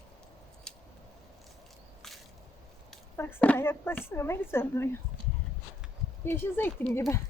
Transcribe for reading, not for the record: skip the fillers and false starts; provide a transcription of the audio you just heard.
Baksana, yaklaşsana, ne güzel duruyor. Yeşil zeytin gibi.